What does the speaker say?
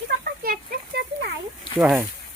પપ્પા, કેક્ટસ ક્યાંથી લાવી? શું હે?